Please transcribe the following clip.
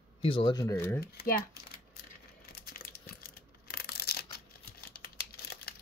He's a legendary, right? Yeah.